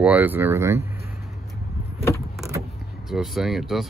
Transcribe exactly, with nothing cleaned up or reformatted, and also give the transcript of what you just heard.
Wise and everything. So I was saying, it does